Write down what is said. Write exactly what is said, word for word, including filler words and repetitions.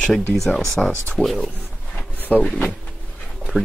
Check these out, size twelve, forty. Pretty.